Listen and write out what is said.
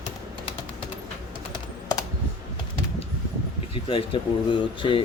এটির প্রাইসটা পড়বে হচ্ছে